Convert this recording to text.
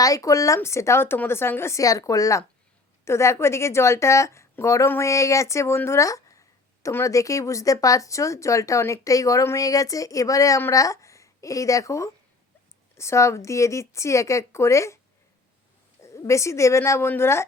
Try করলাম, সেটাও তোমাদের সঙ্গে শেয়ার করলাম। তো দেখো এদিকে জলটা গরম হয়ে গেছে বন্ধুরা, তোমরা দেখেই বুঝতে পারছো জলটা অনেকটাই গরম হয়ে গেছে। এবারে আমরা এই দেখো সব দিয়ে দিচ্ছি এক এক করে, বেশি দেবে না বন্ধুরা।